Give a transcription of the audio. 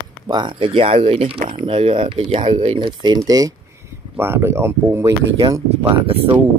បាទ កាយ៉ៅអីនេះ បាទ នៅកាយ៉ៅអីនៅសេនទេ បាទ ដូចអំពូមីងអីចឹង បាទ កស៊ូ។